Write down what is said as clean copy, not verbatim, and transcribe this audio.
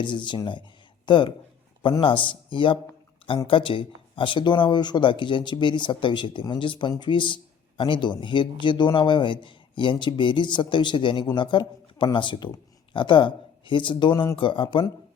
बेरीजचं चिन्ह आहे. तर 50 या अंकाचे असे दोन अवयव शोधा की ज्यांची बेरीज 27 येते. म्हणजेच 25 आणि 2 हे जे दोन अवयव आहेत यांची बेरीज 27 येते आणि गुणाकार 50 येतो. आता हेच दोन अंक आपण